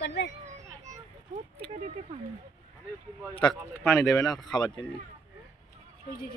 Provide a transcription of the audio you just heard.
তা পানি দেবে না খাবার জন্য।